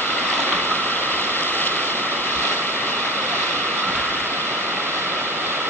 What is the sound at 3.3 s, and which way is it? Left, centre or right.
Waves, right.